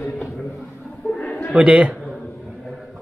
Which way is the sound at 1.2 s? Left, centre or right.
Left.